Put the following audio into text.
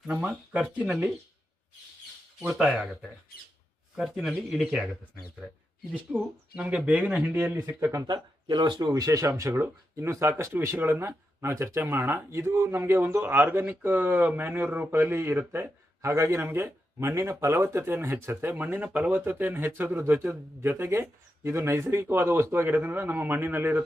ನಮ್ಮ ಖರ್ಚಿನಲ್ಲಿ ಉಳಿತಾಯ ಆಗುತ್ತೆ, ಖರ್ಚಿನಲ್ಲಿ ಇಳಿಕೆ ಆಗುತ್ತೆ ಸ್ನೇಹಿತರೆ. ಇದಿಷ್ಟು ನಮಗೆ ಬೇವಿನ ಹಿಂಡಿಯಲ್ಲಿ ಸಿಗ್ತಕ್ಕಂಥ ಕೆಲವಷ್ಟು ವಿಶೇಷ ಅಂಶಗಳು. ಇನ್ನೂ ಸಾಕಷ್ಟು ವಿಷಯಗಳನ್ನು ನಾವು ಚರ್ಚೆ ಮಾಡೋಣ. ಇದು ನಮಗೆ ಒಂದು ಆರ್ಗಾನಿಕ್ ಮ್ಯಾನ್ಯೂರ್ ರೂಪದಲ್ಲಿ ಇರುತ್ತೆ. ಹಾಗಾಗಿ ನಮಗೆ ಮಣ್ಣಿನ ಫಲವತ್ತತೆಯನ್ನು ಹೆಚ್ಚುತ್ತೆ. ಮಣ್ಣಿನ ಫಲವತ್ತತೆಯನ್ನು ಹೆಚ್ಚೋದ್ರ ಜೊತೆಗೆ ಇದು ನೈಸರ್ಗಿಕವಾದ ವಸ್ತುವಾಗಿರೋದ್ರಿಂದ ನಮ್ಮ ಮಣ್ಣಿನಲ್ಲಿರೋ.